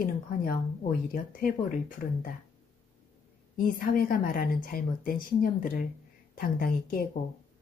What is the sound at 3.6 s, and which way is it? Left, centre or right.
A woman's voice, left.